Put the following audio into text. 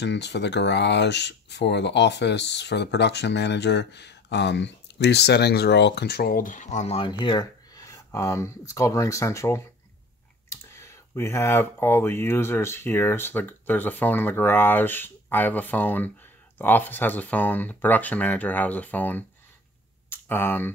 For the garage, for the office, for the production manager. These settings are all controlled online here. It's called RingCentral. We have all the users here. So there's a phone in the garage. I have a phone. The office has a phone. The production manager has a phone.